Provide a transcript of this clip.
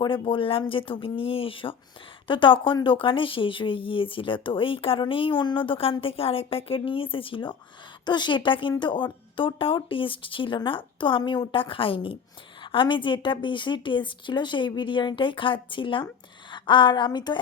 করে বললাম যে তুমি নিয়ে এসো। তো তখন দোকানে শেষ হয়ে গিয়েছিল, তো এই কারণেই অন্য দোকান থেকে আরেক প্যাকেট নিয়ে এসেছিলো। তো সেটা কিন্তু অতটাও টেস্ট ছিল না, তো আমি ওটা খাইনি। আমি যেটা বেশি টেস্ট ছিল সেই বিরিয়ানিটাই খাচ্ছিলাম। আর আমি তো।